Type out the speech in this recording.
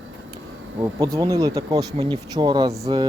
Подзвонили також мені вчора з